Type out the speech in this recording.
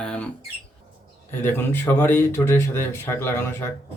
এই দেখুন, সবারই ঠোঁটের সাথে শাক লাগানো শাক।